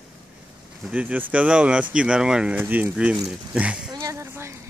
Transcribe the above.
Вот я тебе сказал, носки нормально, день длинный. У меня нормально.